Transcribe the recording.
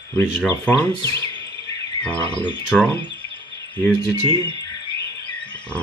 Withdraw funds, Electron, USDT.